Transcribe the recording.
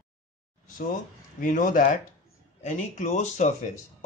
So we know that any closed surface.